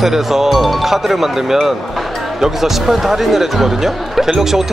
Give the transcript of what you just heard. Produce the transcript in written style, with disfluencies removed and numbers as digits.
호텔에서 카드를 만들면 여기서 10% 할인을 해주거든요. 갤럭시.